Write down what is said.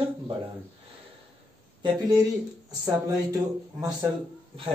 بڑان۔ Capillary supply to muscle.